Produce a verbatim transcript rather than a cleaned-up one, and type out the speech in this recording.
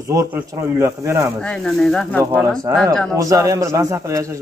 Zo'r qilib chiroyli uylar qilib beramiz. Aynan, rahmat. Xudo xohlasa, o'zlari ham bir maza qilib yashash.